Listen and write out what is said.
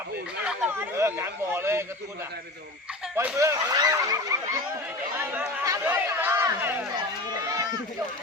เออกลางบ่อเลยการ์ตูนอ่ะ ปล่อยมือเออ